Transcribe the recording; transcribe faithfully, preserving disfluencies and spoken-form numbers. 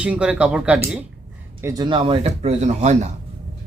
করে কাপড় কাটি, এর জন্য আমার এটা প্রয়োজন হয় না।